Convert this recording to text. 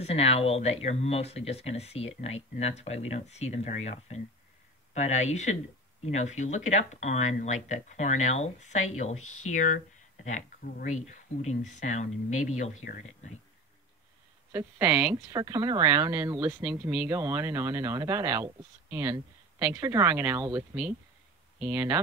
Is an owl that you're mostly just going to see at night, and that's why we don't see them very often. But you should, you know, if you look it up on like the Cornell site, you'll hear that great hooting sound, and maybe you'll hear it at night. So thanks for coming around and listening to me go on and on and on about owls. And thanks for drawing an owl with me. And I'm